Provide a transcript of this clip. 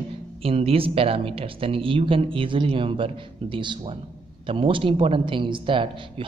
In these parameters, then you can easily remember this one. The most important thing is that you